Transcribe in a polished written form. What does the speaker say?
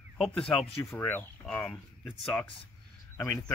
Hope this helps you for real. It sucks. I mean,